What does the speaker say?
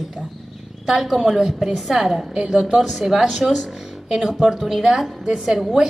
Tal como lo expresara el doctor Ceballos en oportunidad de ser huésped.